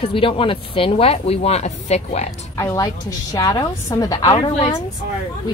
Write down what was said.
Because we don't want a thin wet, we want a thick wet. I like to shadow some of the outer ones. We